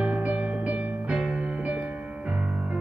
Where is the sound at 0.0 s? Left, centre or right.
Centre.